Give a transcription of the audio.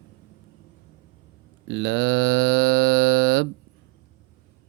Lab.